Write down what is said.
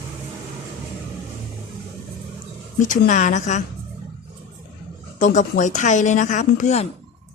มิถุนานะคะ ตรงกับหวยไทยเลยนะคะเพื่อนๆ